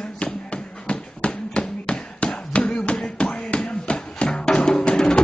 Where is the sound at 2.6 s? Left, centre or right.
Left.